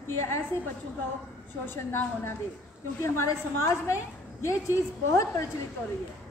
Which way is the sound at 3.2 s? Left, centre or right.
Left.